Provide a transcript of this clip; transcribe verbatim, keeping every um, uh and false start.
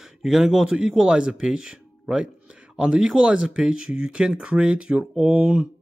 You're gonna go to equalizer page, right? On the equalizer page, you can create your own.